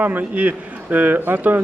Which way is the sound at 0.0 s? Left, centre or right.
Right.